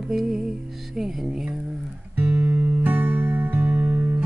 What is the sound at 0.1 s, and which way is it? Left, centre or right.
Music, centre.